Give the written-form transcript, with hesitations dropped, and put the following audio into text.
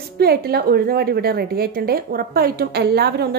Crispy ആയിട്ടുള്ള ഉഴുന്നുവട ഇവിടെ റെഡി ആയിട്ടുണ്ട്. ഉറപ്പായിട്ടും എല്ലാവരും ഒന്ന്